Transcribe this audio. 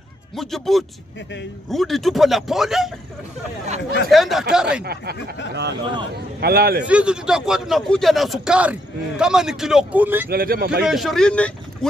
Mjibuti, rudi tu polepole, enda Karen. Halale. Sisi tutakuwa tunakuja na sukari kama ni kilo 10, kilo Tunaletea Mama Ida. 20.